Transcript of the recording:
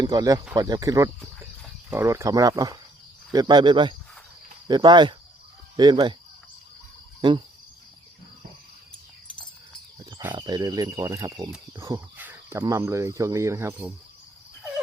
ก่อนเร็วก่อนจะขึ้นรถ รอรถเขามารับเนาะเบียนไปเบียนไป เบียนไป เบียนไป หนึ่ง เราจะพาไปเดินเล่นก่อนนะครับผมดูจำมั่มเลยช่วงนี้นะครับผม